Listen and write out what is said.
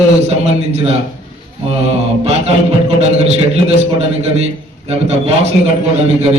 సంబంధించిన పాకాలు పట్టుకోవడానికి కానీ, షెడ్లు తెసుకోవడానికి కానీ, లేకపోతే బాక్సులు కట్టుకోవడానికి కానీ.